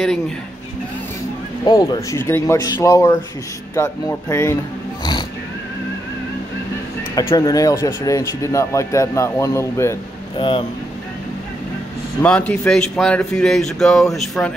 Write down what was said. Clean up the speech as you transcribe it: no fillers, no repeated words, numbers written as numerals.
Getting older. She's getting much slower. She's got more pain. I trimmed her nails yesterday and she did not like that, not one little bit. Monty face planted a few days ago. His front